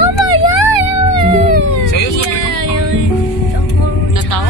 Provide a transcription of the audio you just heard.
Si Oyo suka balik kampung. Nggak tahu.